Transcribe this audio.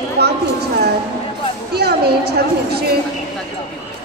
王品成，第二名陈品勋。